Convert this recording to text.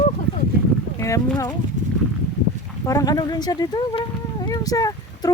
Tingnan mo nga, oh. Parang ano din siya dito, parang yung sa.